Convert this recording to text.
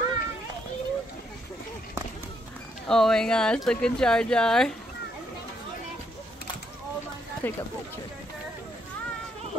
Oh my gosh, look at Jar Jar. Take a picture.